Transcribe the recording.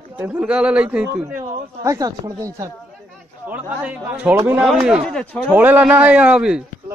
Tension का लेते ही तू? ऐसा छोड़ दे सर। छोड़ भी ना अभी, छोड़े ला ना है यहाँ अभी।